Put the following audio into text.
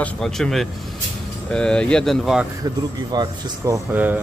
Walczymy. Jeden wak, drugi wak, wszystko.